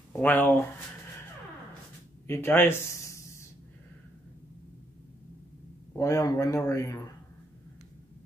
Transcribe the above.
Well, you guys, why I'm wondering.